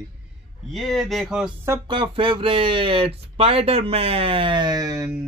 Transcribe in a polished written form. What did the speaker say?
ये देखो सबका फेवरेट स्पाइडरमैन।